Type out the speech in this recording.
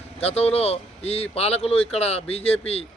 గతంలో ఈ పాలకులు ఇక్కడ బీజేపీ.